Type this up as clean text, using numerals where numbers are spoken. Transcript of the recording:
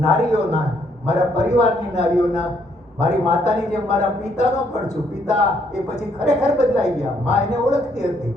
નારીઓના, મારા પરિવારની નારીઓના, મારી માતાની જેમ મારા પિતાનો પણ છું. પિતા એ પછી ખરેખર બદલાઈ ગયા, મા એને ઓળખતી હતી.